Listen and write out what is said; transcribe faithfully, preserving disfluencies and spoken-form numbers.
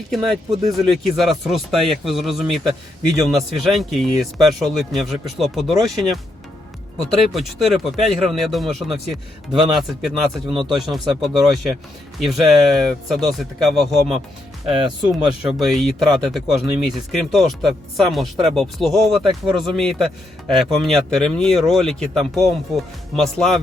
Навіть по дизелю, який зараз росте, як ви зрозумієте, відео в нас свіженьке, і з першого липня вже пішло подорожчання. По три, по чотири, по п'ять гривень. Я думаю, що на всі дванадцять-п'ятнадцять воно точно все подорожчає. І вже це досить така вагома е, сума, щоб її тратити кожен місяць. Крім того ж, так само ж треба обслуговувати, як ви розумієте, е, поміняти ремні, ролики, там помпу, масла.